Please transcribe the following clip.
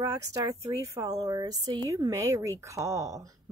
Rockstar 3 followers, so you may recall